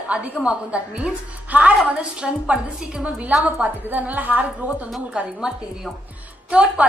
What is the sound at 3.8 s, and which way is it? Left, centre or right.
Speech, right.